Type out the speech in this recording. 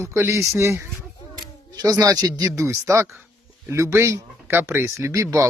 Колісні. Що значить дідусь, так? Любий каприз, любі баб.